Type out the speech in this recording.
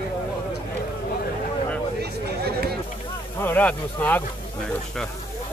Malo radnu snagu. Nego šta?